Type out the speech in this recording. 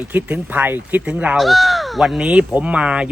คิดถึงไผ่คิดถึงเรา วันนี้ผมมา